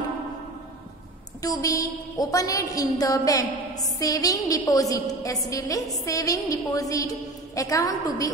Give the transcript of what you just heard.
To be opened in the bank. Saving deposit, SD એટલે saving deposit account to be.